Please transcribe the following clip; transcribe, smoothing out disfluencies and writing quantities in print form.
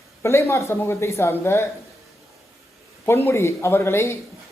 பிள்ளைமார் சமூகத்தை சார்ந்த பொன்முடி அவர்களை.